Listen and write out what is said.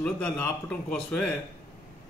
దాన్ని ఆపటం కోసమే.